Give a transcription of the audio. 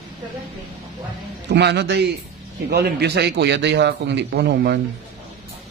Kumano day, ikaw limpyo sa ikuya day ha kung di po human.